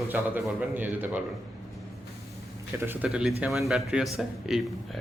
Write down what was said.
চালাতে পারবেন, নিয়ে যেতে পারবেন। এটার সাথে একটা lithium ion battery আছে। এই।